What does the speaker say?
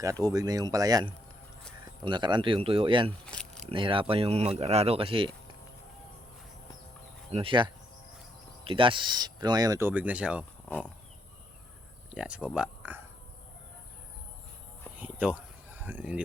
Katubig na yung palayan. Nung nakaraan to yung tuyo yan. Nahirapan yung mag-araro kasi ano siya, tigas. Pero ngayon may tubig na siya, oh. Oh. Yan sa baba. Ito. Hindi.